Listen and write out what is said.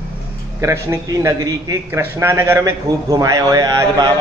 कृष्ण की नगरी के कृष्णा नगर में खूब घुमाया हुआ है आज बाबा।